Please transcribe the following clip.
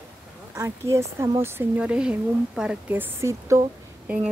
Aquí estamos, señores, en un parquecito en